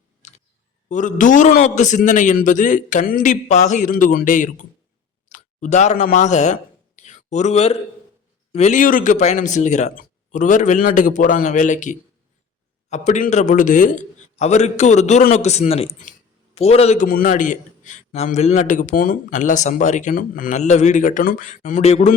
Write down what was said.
ஒரு தூரநோக்கு சிந்தனை என்பது கண்டிப்பாக இருந்து கொண்டே இருக்கும். உதாரணமாக, ஒருவர் வெளியூருக்கு பயணம் செல்கிறார், ஒருவர் வெளிநாட்டுக்கு போகிறாங்க வேலைக்கு அப்படின்ற பொழுது அவருக்கு ஒரு தூரநோக்கு சிந்தனை. போகிறதுக்கு முன்னாடியே நாம் வெளிநாட்டுக்கு போகணும், நல்லா சம்பாதிக்கணும், நம்ம நல்ல வீடு கட்டணும், நம்முடைய குடும்ப.